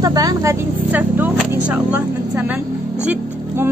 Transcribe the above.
طبعا غادي نستافدوا ان شاء الله من ثمن جد.